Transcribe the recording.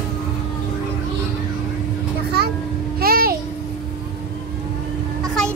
دخل. هاي.